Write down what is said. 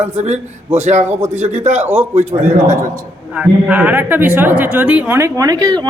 শিবির, বসে আঁকো প্রতিযোগিতা ও কুইজ প্রতিযোগিতা চলছে। আর একটা বিষয় যে যদি অনেকে।